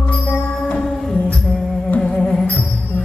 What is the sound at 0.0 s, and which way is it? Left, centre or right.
Music, left.